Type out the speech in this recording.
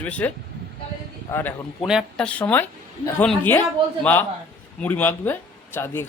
বেশে। আর এখন 7:45টার সময়, এখন গিয়ে মা মুড়ি মাখবে, চা দিয়ে।